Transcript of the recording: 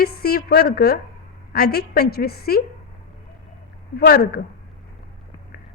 C वर्ग अधिक 25 C वर्ग.